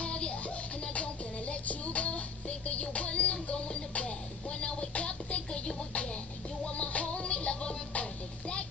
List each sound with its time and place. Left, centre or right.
0.0 s music: left